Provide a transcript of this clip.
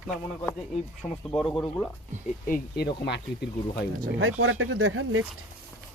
আপনার মনে করেন যে এই সমস্ত বড় গরুগুলো এরকম আকৃতির গরু হয়। ভাই পরেরটা একটু দেখান নেক্সট।